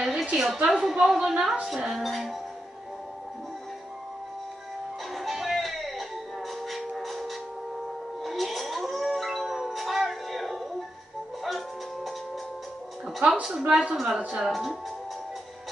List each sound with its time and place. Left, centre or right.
0.0 s a sound: centre
0.7 s a woman's voice: centre
5.1 s music: centre
7.0 s a sound: centre
8.2 s howl: centre
11.4 s music: centre
13.7 s a woman's voice: centre
14.5 s speech: centre